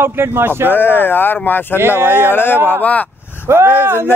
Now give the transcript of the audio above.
Outlet माशाअल्लाह। यार माशाअल्लाह भाई, अरे बाबा।